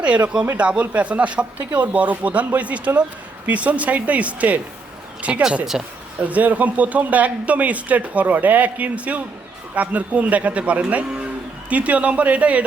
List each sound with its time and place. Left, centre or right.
0.0 s speech: right
5.7 s speech: centre
6.1 s speech: right